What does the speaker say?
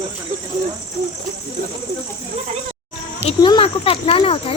ఇతను మాకు పెద్దనాన్న అవుతారు.